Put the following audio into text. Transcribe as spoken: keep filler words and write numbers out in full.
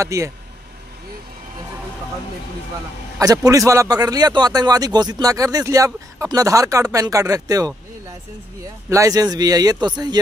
आती है? ये जैसे कोई पकड़ ले पुलिस वाला। अच्छा, पुलिस वाला पकड़ लिया तो आतंकवादी घोषित ना कर दे, इसलिए आप अपना आधार card pan card रखते हो। नहीं, लाइसेंस भी है। लाइसेंस भी है, ये तो सही है।